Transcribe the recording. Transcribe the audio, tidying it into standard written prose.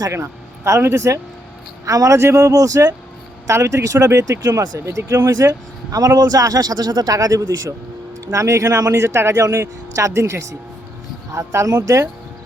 থাকে না। কারণ হইতেছে আমারা যেভাবে বলছে তার ভিতরে কিছুটা ব্যতিক্রম আছে। ব্যতিক্রম হয়েছে, আমারও বলছে আসার সাথে সাথে টাকা দেবো 200, না আমি এখানে আমার নিজের টাকা দিয়ে অনেক 4 দিন খাইছি। আর তার মধ্যে